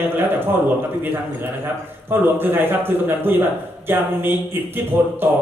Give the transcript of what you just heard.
ก็แล้วแต่พ่อหลวงครับพี่วีทางเหนือนะครับ พ่อหลวงคือใครครับคือกำนันผู้ใหญ่บ้านยังมีอิทธิพลต่อ